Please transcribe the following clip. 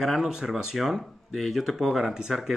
Gran observación. Yo te puedo garantizar que